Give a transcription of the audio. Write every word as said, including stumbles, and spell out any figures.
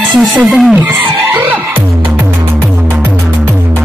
Seven Mix.